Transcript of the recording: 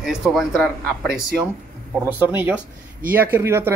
Esto va a entrar a presión por los tornillos y aquí arriba